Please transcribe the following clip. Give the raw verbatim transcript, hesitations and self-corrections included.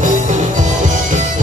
(no speech)